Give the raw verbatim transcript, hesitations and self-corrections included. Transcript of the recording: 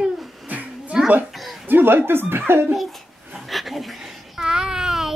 Do you like, do you like this bed?